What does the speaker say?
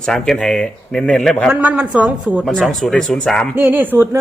37ให้เน้นๆเลยบ่ครับ มันสองสูตร มันสองสูตรได้03 นี่สูตร